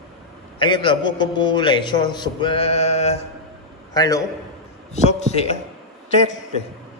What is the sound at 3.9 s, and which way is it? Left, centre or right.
Speech, centre.